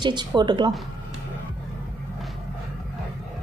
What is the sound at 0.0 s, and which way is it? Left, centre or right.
Speech, centre.